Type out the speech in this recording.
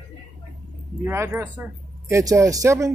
Your address, sir? It's 7.